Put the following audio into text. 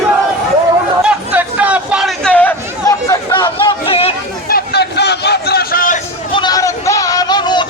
প্রত্যেকটা বাড়িতে, প্রত্যেকটা মসজিদ, প্রত্যেকটা মাদ্রাসায় ওনার দান।